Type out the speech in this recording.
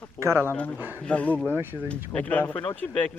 Cara, lá na Lu Lanches a gente comprava. É que nós não foi no Outback, né?